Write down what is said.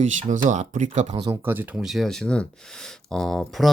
이시면서 아프리카 방송까지 동시에 하시는.